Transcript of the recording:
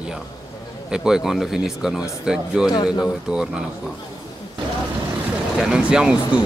E poi quando finiscono stagione tornano qua. Cioè non siamo stufi.